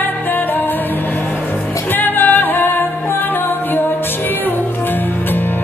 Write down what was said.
That I never had one of your children.